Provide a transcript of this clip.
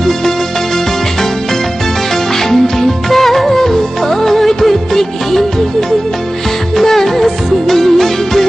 Andaikan oh detik ini masih.